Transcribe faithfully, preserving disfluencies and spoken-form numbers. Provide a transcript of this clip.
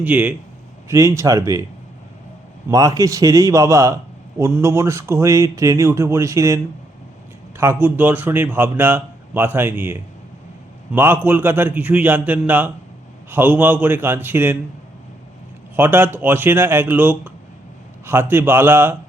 যে ট্রেন ছাড়বে। মাকে ছেড়েই বাবা অন্যমনস্ক হয়ে ট্রেনে উঠে পড়েছিলেন ঠাকুর দর্শনের ভাবনা মাথায় নিয়ে। মা কলকাতার কিছুই জানতেন না, হাউমাউ করে কাঁদছিলেন। হঠাৎ অচেনা এক লোক হাতে বালা।